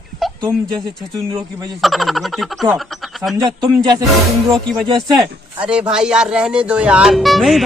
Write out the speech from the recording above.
तुम जैसे छछूंदरों की वजह से बैन हुआ टिकटॉक, समझा? तुम जैसे छछूंदरों की वजह से। अरे भाई यार रहने दो यार। नहीं।